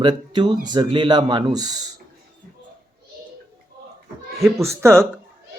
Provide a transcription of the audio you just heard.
मृत्यू जगलेला माणूस हे पुस्तक.